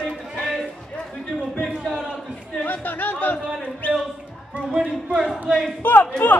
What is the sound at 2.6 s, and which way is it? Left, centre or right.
Speech, left.